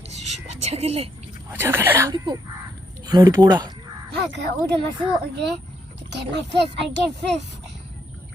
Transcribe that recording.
ഒച്ചല്ലേ? എന്നോട് പോടാ. I got order my food again. To get my fish, I get fish.